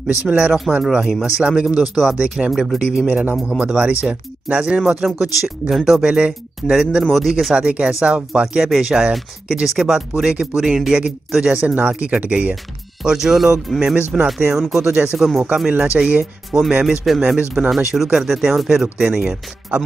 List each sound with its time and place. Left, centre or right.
0.0 s speech: centre
3.1 s speech: centre
13.0 s speech: centre
15.4 s speech: centre